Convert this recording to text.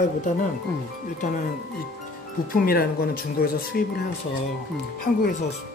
보다는 일단은 이 부품이라는 거는 중국에서 수입을 해서 한국에서.